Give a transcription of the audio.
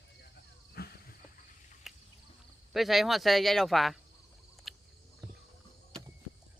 ไปใส่ฮอดใส่ยายดาวฟ้า